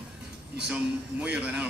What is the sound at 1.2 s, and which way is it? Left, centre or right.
Speech, centre.